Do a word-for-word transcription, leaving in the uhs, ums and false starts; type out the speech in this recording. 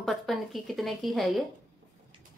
पचपन की कितने की है ये?